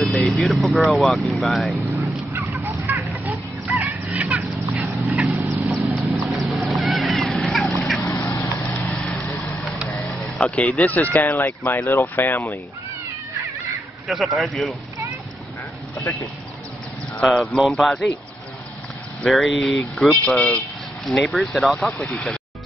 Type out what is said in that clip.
With a beautiful girl walking by. Okay, this is kind of like my little family of Monplaisir. Very group of neighbors that all talk with each other.